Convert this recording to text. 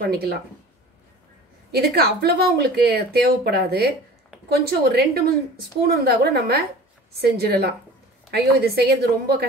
பண்ணிக்கலாம். இதுக்கு அவ்வளவா உங்களுக்கு தேவைப்படாது. கொஞ்சம் ஒரு 2-3 ஸ்பூன் இருந்தால் கூட நம்ம செஞ்சிடலாம். ஐயோ இது செய்யறது ரொம்ப